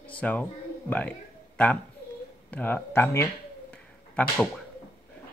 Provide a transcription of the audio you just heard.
6, 7, 8. Đó, 8 miếng, 8 cục.